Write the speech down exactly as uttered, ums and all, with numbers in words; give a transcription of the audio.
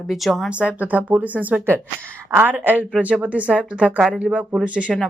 બી ચૌહાણ સાહેબ તથા police inspector R L Prajapati સાહેબ તથા કારેલીબાગ પોલીસ સ્ટેશનના.